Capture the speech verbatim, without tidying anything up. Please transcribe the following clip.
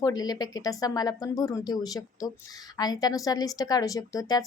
फोडलेले packet असतात मला पण भरून ठेवू शकतो आणि त्यानुसार लिस्ट काढू शकतो. त्याच.